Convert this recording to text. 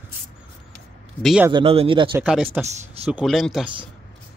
Días de no venir a checar estas suculentas.